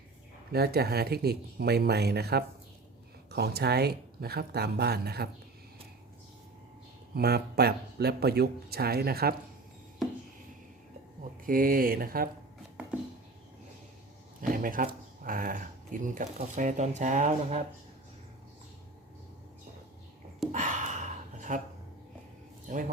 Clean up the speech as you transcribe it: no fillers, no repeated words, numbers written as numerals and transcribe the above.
แล้วจะหาเทคนิคใหม่ ๆนะครับ ของใช้นะครับตามบ้านนะครับ มาปรับและประยุกต์ใช้นะครับ โอเคนะครับ ได้ไหมครับ กินกับกาแฟตอนเช้านะครับ นะครับ ยังไม่พอ